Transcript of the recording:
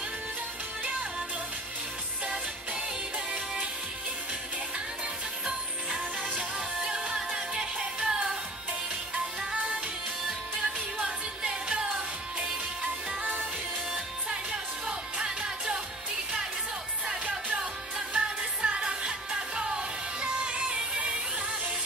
표정 부려도 웃어줘 baby. 예쁘게 안아줘 꼭 안아줘. 내가 화나게 해도 Baby I love you. 내가 미워진대도 Baby I love you. 살며시 꼭 안아줘. 내 귓가에 속삭여줘. 나만을 사랑한다고. 나에게 말해줘.